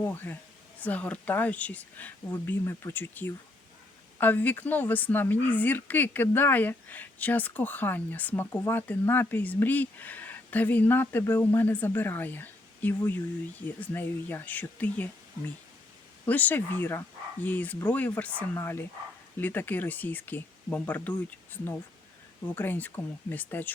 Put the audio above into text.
Загортаючись в обійми почуттів. А в вікно весна мені зірки кидає, час кохання смакувати напій з мрій, та війна тебе у мене забирає, і воюю з нею я, що ти є мій. Лише віра є і зброї в арсеналі, літаки російські бомбардують знов в українському містечку.